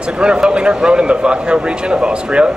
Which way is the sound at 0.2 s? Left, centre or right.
Centre.